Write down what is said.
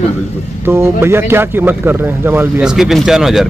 तो भैया क्या कीमत कर रहे हैं जमाल भैया? इसकी 95,000।